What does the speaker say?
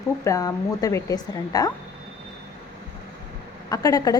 మూత పెట్టేస్తారంట. అక్కడక్కడ.